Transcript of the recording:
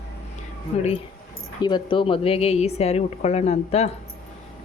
ನೋಡಿ, ಇವತ್ತು ಮದುವೆಗೆ ಈ ಸ್ಯಾರಿ ಉಟ್ಕೊಳ್ಳೋಣ ಅಂತ.